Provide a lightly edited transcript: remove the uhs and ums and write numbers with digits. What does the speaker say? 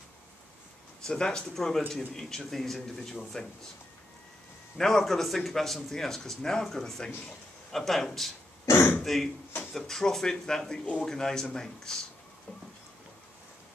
So that's the probability of each of these individual things. Now I've got to think about something else, because now I've got to think about the profit that the organizer makes.